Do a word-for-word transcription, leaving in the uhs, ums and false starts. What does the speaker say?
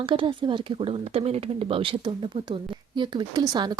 మకర రాశి వారికి కూడా ఉన్నతమైనటువంటి భవిష్యత్తు ఉండబోతుంది. ఈ యొక్క వ్యక్తులు సానుకూల.